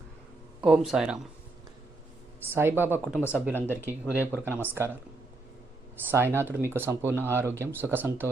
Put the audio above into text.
ఓం సాయిరామ్. సాయిబాబా కుటుంబ సభ్యులందరికీ హృదయపూర్వక నమస్కారాలు. సాయినాథుడు మీకు సంపూర్ణ ఆరోగ్యం, సుఖ.